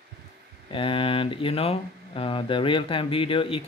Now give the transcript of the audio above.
And you know, the real-time video, you